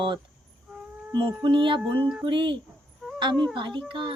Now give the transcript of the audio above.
মোহনিয়া বন্ধুরে, আমি বালিকা।